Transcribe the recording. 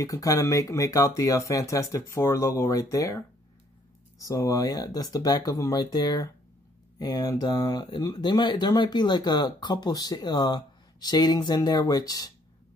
You can kind of make out the Fantastic Four logo right there. So yeah, that's the back of them right there. And there might be like a couple shadings in there, which